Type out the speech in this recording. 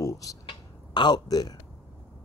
Out there.